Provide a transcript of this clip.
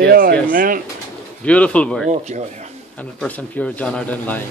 Yes. Man. Beautiful bird. Okay, yeah. 100% pure John Ardern line.